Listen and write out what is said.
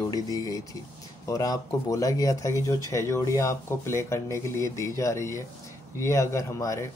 जोड़ी दी गई थी और आपको बोला गया था कि जो 6 जोड़ियाँ आपको प्ले करने के लिए दी जा रही है, ये अगर हमारे।